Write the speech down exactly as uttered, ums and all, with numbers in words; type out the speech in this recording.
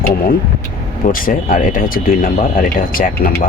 Common পড়ছে। আর এটা হচ্ছে দুই নাম্বার, আর এটা হচ্ছে এক নাম্বার।